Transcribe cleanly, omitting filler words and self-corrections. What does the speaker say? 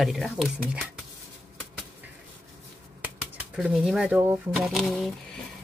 분갈이를 하고 있습니다. 자, 블루미니마도 분갈이.